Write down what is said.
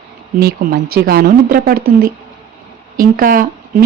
నీకు మంచిగానూ నిద్రపడుతుంది. ఇంకా.